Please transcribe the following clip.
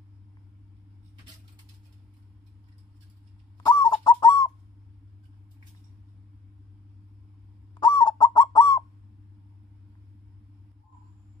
(no speech)